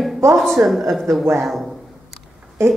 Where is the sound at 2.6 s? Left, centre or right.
Right.